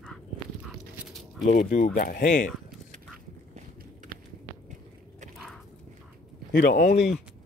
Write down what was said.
Little dude got hands. He the only